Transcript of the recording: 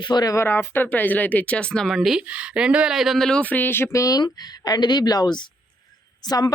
Four ever after ప్రైజ్లో అయితే ఇచ్చేస్తున్నామండి. 2500, free shipping. And ఇది బ్లౌజ్.